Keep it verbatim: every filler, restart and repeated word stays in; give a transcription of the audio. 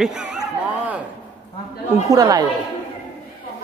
มึงพูดอะไร